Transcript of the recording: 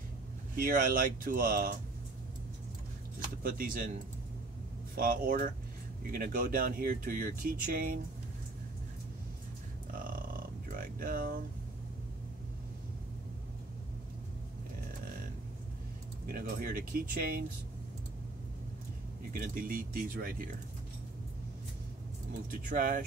Here I like to just to put these in file order. You're going to go down here to your keychain, drag down, and you're going to go here to keychains. You're going to delete these right here. Move to trash.